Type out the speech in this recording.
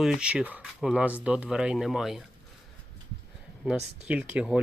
У нас до дверей немає. Настільки голі.